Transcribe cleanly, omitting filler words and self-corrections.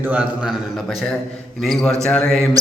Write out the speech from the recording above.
വളർത്തുന്നതാണ്. പക്ഷേ ഇനിയും കുറച്ചാൾ കഴിയുമ്പോൾ.